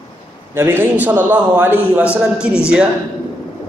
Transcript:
Nabi Karim sallallahu alayhi wa sallam ki li dir?